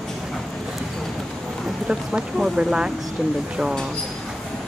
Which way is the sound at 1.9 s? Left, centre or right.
Centre.